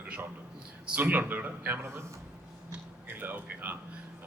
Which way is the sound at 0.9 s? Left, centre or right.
Right.